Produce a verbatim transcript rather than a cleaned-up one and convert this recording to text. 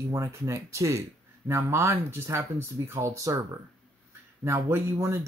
You want to connect to. Now mine just happens to be called server. Now what you want to